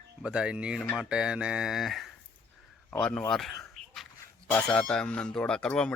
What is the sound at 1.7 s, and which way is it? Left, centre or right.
Speech, centre.